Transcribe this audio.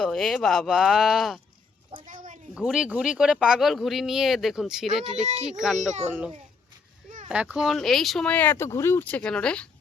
এ বাবা, ঘুড়ি ঘুড়ি করে পাগল, ঘুড়ি নিয়ে দেখুন ছিঁড়ে টিড়ে কি কাণ্ড করলো। এখন এই সময়ে এত ঘুড়ি উঠছে কেন রে?